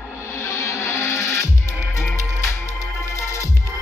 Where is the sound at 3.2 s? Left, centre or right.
Left.